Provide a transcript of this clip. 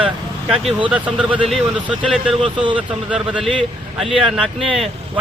ಕ್ಕಾಗಿ ಹೋದ ಸಂದರ್ಭದಲ್ಲಿ, ಒಂದು ಶೌಚಾಲಯ ತೆರವುಗೊಳಿಸುವ ಹೋದ ಸಂದರ್ಭದಲ್ಲಿ ಅಲ್ಲಿಯ 4ನೇ.